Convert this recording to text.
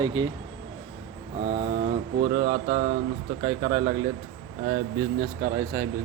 की पोरं आता नुसतं काय करायला लागलेत, बिझनेस करायचा आहे.